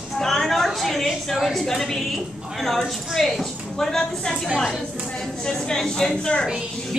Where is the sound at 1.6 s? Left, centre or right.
Centre.